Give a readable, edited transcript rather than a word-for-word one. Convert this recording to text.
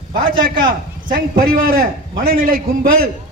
பாஜக சங் பரிவார மனநிலை கும்பல்.